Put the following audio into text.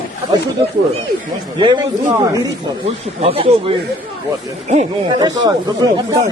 А что такое? Я его знаю. А кто вы? Ну,